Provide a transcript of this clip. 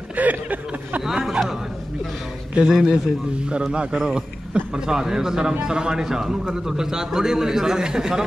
कैसे ऐसे करो ना करो। प्रसाद है, शर्म आनी चाहिए। प्रसाद थोड़ी। शर्म।